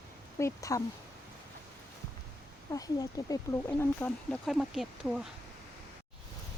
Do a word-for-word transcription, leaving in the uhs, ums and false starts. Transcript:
รีบทำอ่ะอยากจะไปปลูกไอ้นั่นก่อน เดี๋ยวค่อยมาเก็บถั่ว